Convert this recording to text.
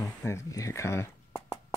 Kind of.